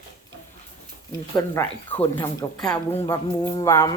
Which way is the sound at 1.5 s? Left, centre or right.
Centre.